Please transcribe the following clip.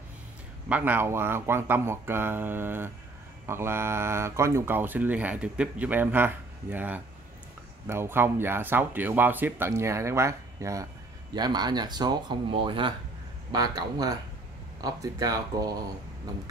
Bác nào quan tâm hoặc là có nhu cầu xin liên hệ trực tiếp giúp em ha. Dạ. Đầu không dạ 6 triệu bao ship tận nhà các bác. Dạ. Giải mã nhạc số không mồi ha. Ba cổng ha. Optical cổ đồng.